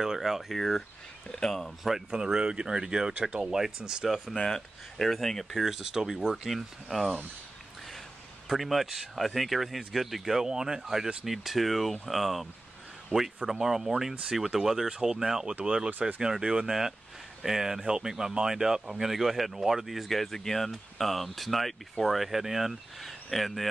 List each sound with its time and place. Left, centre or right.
0.0 s speech: centre
1.8 s speech: centre
4.4 s speech: centre
5.5 s speech: centre
8.5 s speech: centre
13.1 s speech: right
13.5 s speech: centre